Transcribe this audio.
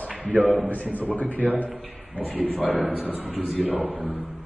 Wieder ein bisschen zurückgekehrt? Auf jeden Fall, wir haben es ganz gut dosiert auch. Ja.